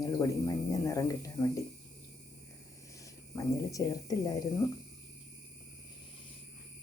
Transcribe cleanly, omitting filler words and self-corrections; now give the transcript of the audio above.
മഞ്ഞൾ പൊടി മഞ്ഞ നിറം കിട്ടാൻ വേണ്ടി. മഞ്ഞൾ ചേർത്തില്ലായിരുന്നു.